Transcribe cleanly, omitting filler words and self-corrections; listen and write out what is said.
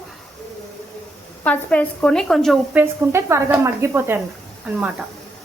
పసుపు వేసుకొని కొంచెం ఉప్పు వేసుకుంటే త్వరగా మగ్గిపోతాయి అన్నమాట.